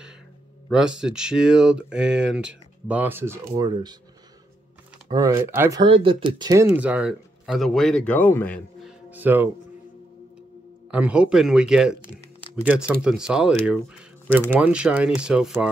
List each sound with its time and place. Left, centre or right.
0.7 s speech: centre
5.0 s speech: centre
9.1 s speech: centre
10.9 s speech: centre